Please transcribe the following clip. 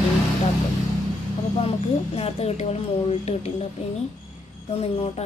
ഇതാക്കും. അപ്പോൾ ഇപ്പോൾ നമുക്ക് നേരത്തെ കിട്ടിയ പോലെ മുകളിലിട്ട് കിട്ടിയിട്ടുണ്ട്. അപ്പോൾ ഇനി ഇതൊന്ന് ഇങ്ങോട്ടാക്കി.